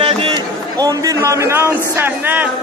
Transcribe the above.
11 nominant səhnə.